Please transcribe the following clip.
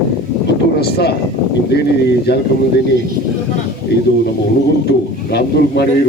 ಮತ್ತು ರಸ್ತಾ ನಿಮ್ದೇನಿ ಜಾಲಕಮ್ಮದೇನಿ ಇದು ನಮ್ಮ ಹುಣಗುಂಟು ರಾಮದುರ್ಗ ಮಾನ್ವಿ.